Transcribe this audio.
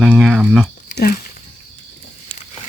ลังงามเนาะ จ้ะ